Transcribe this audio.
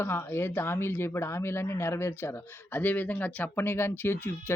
ఏదైతే హామీలు చెప్పాడో హామీలన్నీ నెరవేర్చారు. అదేవిధంగా చెప్పని కానీ చేసి చూపించాడు.